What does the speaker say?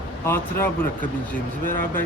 Hatıra bırakabileceğimizi, beraber.